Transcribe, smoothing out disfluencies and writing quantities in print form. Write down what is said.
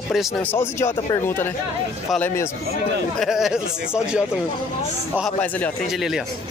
Preço, né? Só os idiotas perguntam, né? Fala, é mesmo. É, só idiota mesmo. Ó o rapaz ali, ó. Atende ele ali, ó.